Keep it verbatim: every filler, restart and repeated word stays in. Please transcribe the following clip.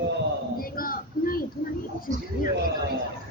내가 그냥이 그냥이.